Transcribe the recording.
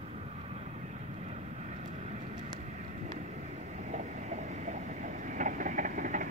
(no speech)